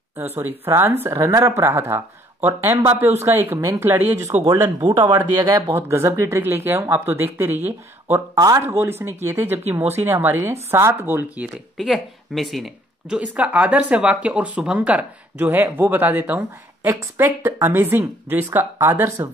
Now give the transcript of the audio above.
Sorry France runner up रहा था। और एम्बापे उसका एक मेन खिलाड़ी है जिसको golden boot award दिया गया है। बहुत गजब की ट्रिक लेके आया हूं, आप तो देखते रहिए। और 8 गोल इसने किए थे, जबकि मोसी ने हमारे ने 7 गोल किए थे, ठीक है, मेसी ने। जो इसका आदर्श वाक्य और शुभंकर जो है वो बता देता हूं, एक्सपेक्ट अमेजिंग जो इसका आदर्श।